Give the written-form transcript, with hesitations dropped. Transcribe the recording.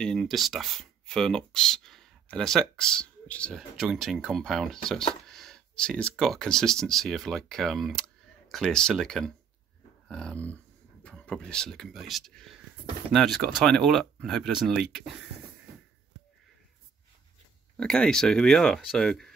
in this stuff, Fernox LSX, which is a jointing compound. So it's got a consistency of like clear silicon, probably silicon based. Now just got to tighten it all up and hope it doesn't leak. Okay, so here we are. So